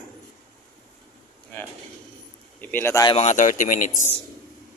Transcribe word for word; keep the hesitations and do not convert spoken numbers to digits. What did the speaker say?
Ayan. Pipila tayo mga thirty minutes.